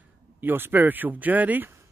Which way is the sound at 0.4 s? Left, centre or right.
Right.